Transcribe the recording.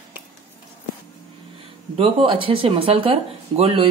Dough को अच्छे से मसल कर गोल लोई।